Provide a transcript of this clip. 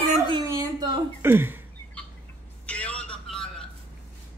Sentimiento. ¿Qué onda, plaga?